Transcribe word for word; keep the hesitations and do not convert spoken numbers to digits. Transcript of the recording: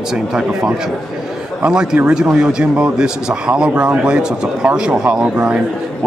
Same type of function. Unlike the original Yojimbo, this is a hollow ground blade, so it's a partial hollow grind.